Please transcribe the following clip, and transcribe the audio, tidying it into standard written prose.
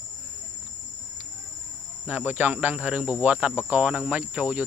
ណាបើចង់ដឹងថារឿងប្រវត្តិសត្វបកហ្នឹងមិនចូល។